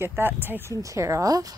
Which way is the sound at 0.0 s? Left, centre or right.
Right.